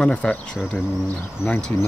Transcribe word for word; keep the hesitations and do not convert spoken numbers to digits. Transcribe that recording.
Manufactured in nineteen.